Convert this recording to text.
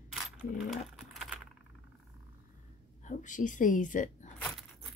Yeah. Hope she sees it.